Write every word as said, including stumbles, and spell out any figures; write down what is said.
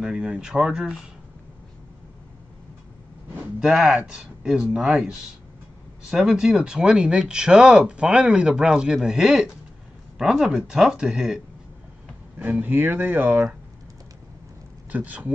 ninety-nine Chargers. That is nice. seventeen of twenty, Nick Chubb. Finally, the Browns getting a hit. Browns have been tough to hit. And here they are to twenty.